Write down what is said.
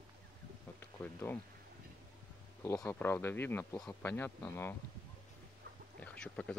Вот такой дом. Плохо, правда, видно, плохо понятно, но я хочу показать.